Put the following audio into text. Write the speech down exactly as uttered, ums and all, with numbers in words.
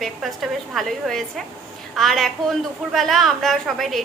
ব্রেকফাস্টটা বেশ ভালোই হয়েছে। আর এখন দুপুরবেলা আমরা সবাই রেডি।